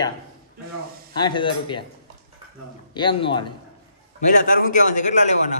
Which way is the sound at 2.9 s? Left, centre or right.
Centre.